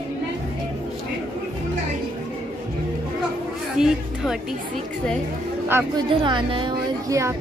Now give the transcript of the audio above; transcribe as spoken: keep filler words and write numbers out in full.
C thirty six है, आपको इधर आना है और ये आप।